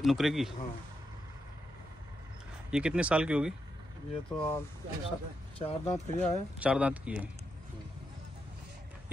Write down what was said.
नुकरे की? हाँ। ये कितने साल की होगी? ये तो चार दांत क्रिया है। चार दांत की है।